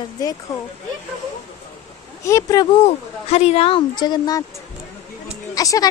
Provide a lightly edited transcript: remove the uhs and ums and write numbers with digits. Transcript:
देखो, हे प्रभु हरि राम जगन्नाथ। Ashoka.